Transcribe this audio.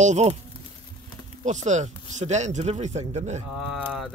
Volvo. What's the sedan delivery thing, didn't it?